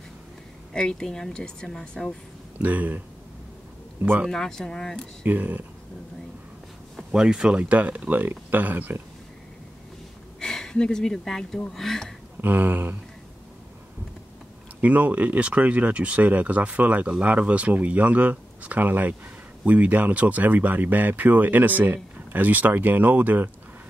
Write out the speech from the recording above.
Everything, I'm just to myself. Yeah. Some nonchalant shit. Yeah. So, like, Why do you feel like that? Like, that happened? Niggas be the back door. You know, it's crazy that you say that, because I feel like a lot of us when we younger, it's kind of like we be down to talk to everybody, bad, pure, innocent. As you start getting older,